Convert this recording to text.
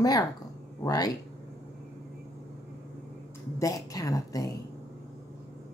America, right? That kind of thing.